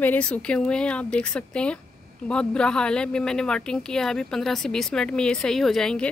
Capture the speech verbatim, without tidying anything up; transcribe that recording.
मेरे सूखे हुए हैं, आप देख सकते हैं, बहुत बुरा हाल है। अभी मैंने वाटरिंग किया है, अभी पंद्रह से बीस मिनट में ये सही हो जाएंगे।